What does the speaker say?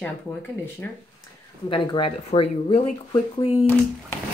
Shampoo and conditioner. I'm going to grab it for you really quickly.